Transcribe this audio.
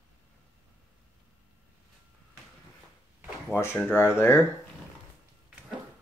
Washer and dryer there.